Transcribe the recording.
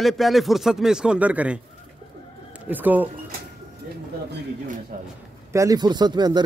पहले फुर्सत में इसको अंदर करें, इसको पहली फुर्सत में अंदर।